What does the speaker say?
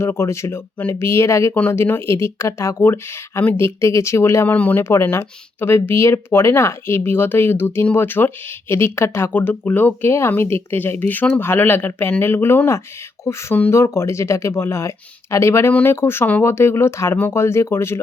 করেছিল। মানে বিয়ের আগে কোনোদিনও এদিককার ঠাকুর আমি দেখতে গেছি বলে আমার মনে পড়ে না। তবে বিয়ের পরে না এই বিগত এই 2-3 বছর এদিককার ঠাকুরগুলোকে আমি দেখতে যাই, ভীষণ ভালো লাগে। আর প্যান্ডেলগুলোও না খুব সুন্দর করে, যেটাকে বলা হয়। আর এবারে মনে হয় খুব সম্ভবত এগুলো থার্মোকল দিয়ে করেছিল।